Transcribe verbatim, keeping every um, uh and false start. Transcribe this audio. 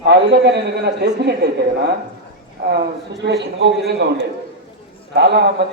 ఆ విధంగా నేను ఏదైనా చేసినట్టయితే కదా సిచ్యువేషన్ ఇంకో విధంగా ఉండేది. చాలా మంది.